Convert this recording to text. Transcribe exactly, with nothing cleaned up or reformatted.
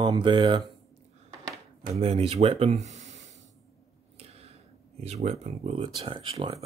Arm there, and then his weapon. His weapon will attach like